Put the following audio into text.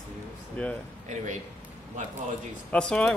Yeah. Anyway, my apologies. That's all right.